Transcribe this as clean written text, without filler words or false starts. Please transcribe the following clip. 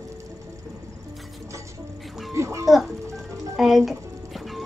Ugh. Egg.